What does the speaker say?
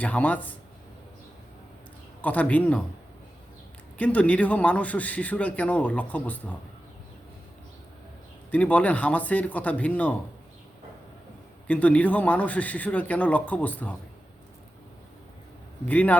Hamas কথা ভিন্ন, কিন্তু নিরীহ মানুষ ও শিশুরা কেন লক্ষ্যবস্তু হবে? তিনি বলেন, হামাসের কথা ভিন্ন, কিন্তু নিরীহ মানুষ ও শিশুরা কেন লক্ষ্যবস্তু হবে? গ্রিন।